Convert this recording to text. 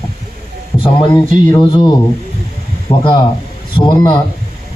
సంబంధించి ఈరోజు ఒక సువర్ణ